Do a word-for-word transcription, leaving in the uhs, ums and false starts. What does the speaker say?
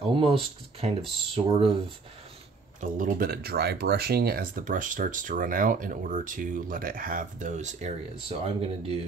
Almost kind of sort of a little bit of dry brushing as the brush starts to run out in order to let it have those areas. So I'm gonna do